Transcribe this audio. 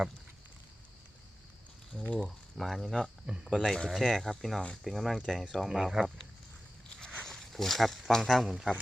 โอ้ มาอยู่เนาะ กดไลค์กดแชร์ครับพี่น้อง เป็นกำลังใจให้สองบ่าวครับ พู้นครับ ฟังทางพู้นครับ